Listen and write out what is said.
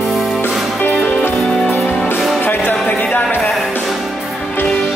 ใครจำเพลงนี้ได้ไหมฮะ?